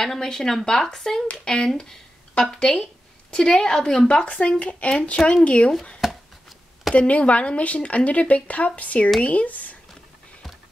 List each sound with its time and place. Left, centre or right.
0.0 s a woman's voice: centre
6.0 s a sound: centre
7.1 s speech: left